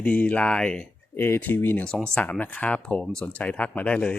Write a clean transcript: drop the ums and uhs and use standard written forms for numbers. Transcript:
Line ATV 123นะครับผมสนใจทักมาได้เลย